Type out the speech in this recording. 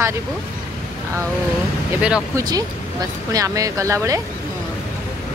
ବାହାରିବୁ ଆଉ ଏବେ ରଖୁଛି ବାସ୍। ପୁଣି ଆମେ ଗଲାବେଳେ।